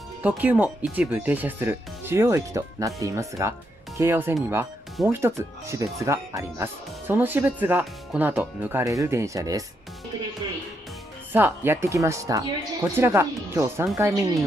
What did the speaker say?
特急も一部停車する主要駅となっていますが、京葉線にはもう一つ種別があります。その種別がこの後抜かれる電車です。さあ、やってきました。こちらが今日3回目に